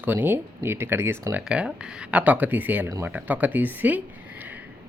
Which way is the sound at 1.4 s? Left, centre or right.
Centre.